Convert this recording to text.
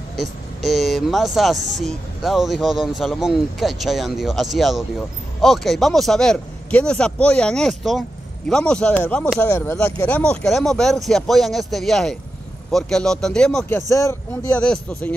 Más así, lado dijo don Salomón, que Chayanne, dijo, aseado, dijo. Ok, vamos a ver quiénes apoyan esto. Y vamos a ver, ¿verdad? Queremos ver si apoyan este viaje, porque lo tendríamos que hacer un día de esto, señor.